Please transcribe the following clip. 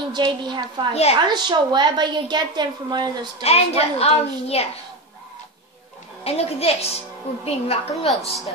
JB Hi-Fi. Yeah. I'm not sure where, but you get them from one of those stores. And yeah. And look at this. We've been rock and roll.